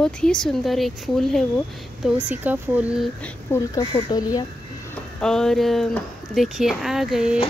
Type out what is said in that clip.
बहुत ही सुंदर एक फूल है वो, तो उसी का फूल का फ़ोटो लिया। और देखिए आ गए।